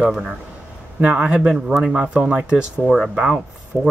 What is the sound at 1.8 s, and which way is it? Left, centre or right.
Speech, centre.